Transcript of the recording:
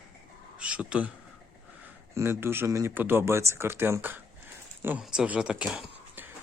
Що то не дуже мені подобається картинка. Ну, це вже таке.